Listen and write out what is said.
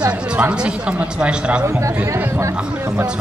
20,2 Strafpunkte, davon 8,2.